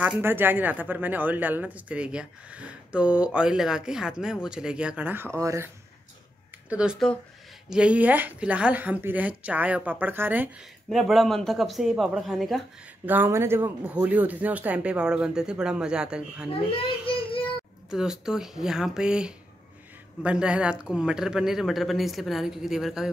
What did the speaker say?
हाथ में भर जा नहीं रहा था, पर मैंने ऑयल डाला ना तो चले गया, तो ऑयल लगा के हाथ में वो चले गया कड़ा। और तो दोस्तों यही है फ़िलहाल, हम पी रहे हैं चाय और पापड़ खा रहे हैं। मेरा बड़ा मन था कब से ये पापड़ खाने का। गांव में ना जब होली होती थी ना उस टाइम पे पापड़ बनते थे, बड़ा मज़ा आता है इनको खाने में। तो दोस्तों यहाँ पे बन रहा है रात को मटर पनीर। मटर पनीर इसलिए बना रही हूँ क्योंकि देवर का भी।